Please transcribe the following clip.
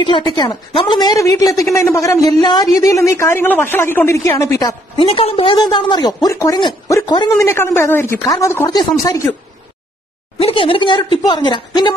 വീട്ടിലൊറ്റയ്ക്കാണ്. നമ്മൾ നേരെ വീട്ടിലെത്തിക്കുന്നതിന് പകരം എല്ലാ രീതിയിലും നീ കാര്യങ്ങൾ വഷളാക്കിക്കൊണ്ടിരിക്കുകയാണ് പീറ്റർ. നിന്നെക്കാളും ഭേദം എന്താണെന്നറിയോ? ഒരു കുരങ്ങ് നിന്നെക്കാളും ഭേദമായിരിക്കും. കാരണം അത് കുറച്ചേ സംസാരിക്കൂ. നിനക്ക് ഞാനൊരു ടിപ്പ് പറഞ്ഞുതരാം. നിന്റെ